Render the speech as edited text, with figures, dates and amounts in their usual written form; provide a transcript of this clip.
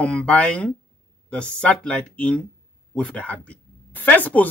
Combine the satellite in with the heartbeat. First position.